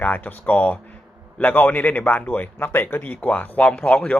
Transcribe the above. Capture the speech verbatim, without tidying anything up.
การจบสกอร์ แล้วก็วันนี้เล่นในบ้านด้วย นักเตะก็ดีกว่า ความพร้อมก็ถือว่า